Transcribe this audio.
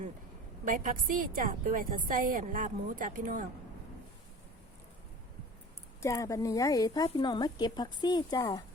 ใบผักซี่จ้ะไปไว้ถ้าใส่อันลาบหมูจ้ะพี่น้อง จ้าบัดนี้ยายเอ๋พาพี่น้องมาเก็บผักซี่จ้า